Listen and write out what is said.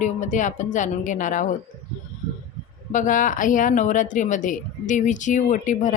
व्हिडिओमध्ये आपण जाणून घेणार आहोत. बघा, ह्या नवरात्रीमध्ये देवीची ओटी भरा.